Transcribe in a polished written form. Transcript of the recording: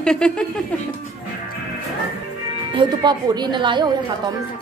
Heutupa puri ne lai o, ya kha tom.